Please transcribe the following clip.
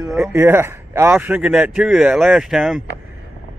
Yeah, I was thinking that too that last time.